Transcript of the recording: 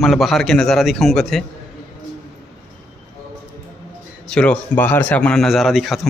मतलब बाहर के नज़ारा दिखाऊं कथे। चलो बाहर से आप मन ला नज़ारा दिखाता हूँ।